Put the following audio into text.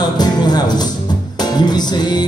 People house. You say.